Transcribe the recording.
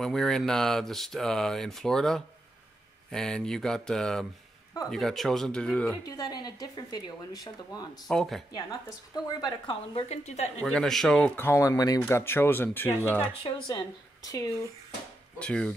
When we were in Florida, and you got chosen to do the. We're going to do that in a different video when we show the wands. Oh, okay. Yeah, not this. Don't worry about it, Colin. We're going to do that in a We're going to show Colin when he got chosen to. Yeah, he got chosen to. To.